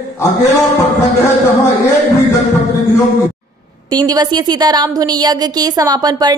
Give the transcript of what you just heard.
अकेला प्रखंड है जहां एक भी जनप्रतिनिधियों की। 3 दिवसीय सीताराम धुनी यज्ञ के समापन पर।